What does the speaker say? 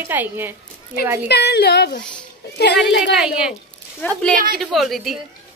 लेकर आई हैं ये वाली। पहन लो अब। ये वाली लेकर आई हैं। मैं प्लेन की बोल रही थी।